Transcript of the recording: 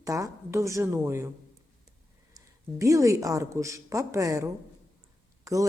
Та довжиною. Білий аркуш паперу, клей.